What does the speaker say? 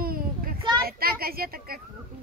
Та газета как.